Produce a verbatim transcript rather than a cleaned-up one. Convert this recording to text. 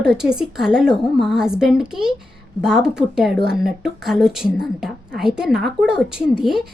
వచ్చేసి కలలో మా హస్బెండ్కి బాబు పుట్టాడు అన్నట్టు కల వచ్చిందంట. అయితే నాకు కూడా వచ్చింది.